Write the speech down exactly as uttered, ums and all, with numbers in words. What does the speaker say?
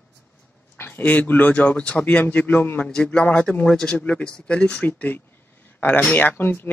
এগুলো সবই আমি যেগুলো মানে যেগুলো আমার হাতে মরেছে সেগুলো বেসিক্যালি ফ্রিতেই। আর আমি এখন।